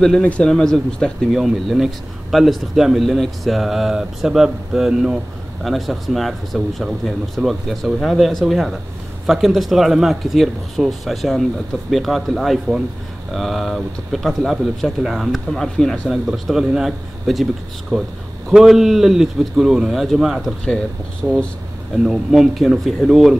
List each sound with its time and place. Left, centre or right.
0.2 s speech: centre
1.3 s speech: centre
21.2 s speech: right
21.9 s speech: centre